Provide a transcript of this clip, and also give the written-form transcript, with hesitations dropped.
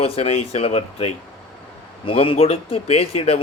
யோசனை சிலவற்றை முகம் கொடுத்து பேசிடவும்.